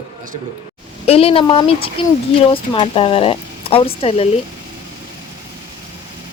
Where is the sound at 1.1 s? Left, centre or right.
Left.